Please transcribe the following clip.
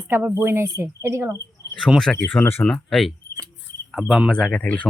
আজকে আবার বই নাইছে, এদিকে লো। সমস্যা কি? শোনো শোনো, এই আব্বা আম্মা জায়গায় থাকলে।